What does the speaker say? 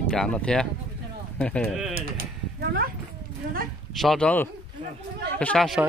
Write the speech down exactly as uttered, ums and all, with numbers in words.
Cả nó thế. Sao đâu? Cái sao sao?